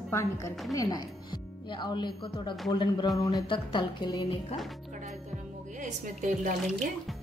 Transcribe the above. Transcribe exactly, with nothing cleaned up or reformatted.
पानी करके लेना है। ये आंवले को थोड़ा गोल्डन ब्राउन होने तक तल के लेने का। कढ़ाई गर्म हो गया, इसमें तेल डालेंगे।